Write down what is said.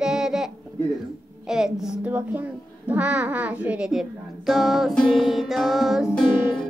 Re, re. Gelelim. Evet, dur bakayım. Ha, şöyle dedim. Do, si, do, si.